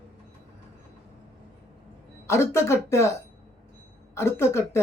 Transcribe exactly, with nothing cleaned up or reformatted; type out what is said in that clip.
அடுத்த கட்ட அடுத்த கட்ட.